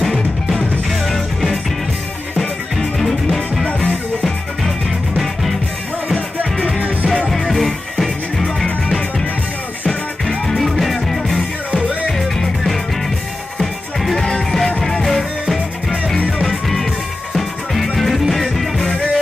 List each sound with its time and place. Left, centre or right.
0.8 s music: centre
3.6 s music: left
4.6 s music: centre
7.3 s music: centre
10.2 s music: centre
10.6 s music: centre
13.6 s music: centre
16.4 s music: centre
17.9 s music: centre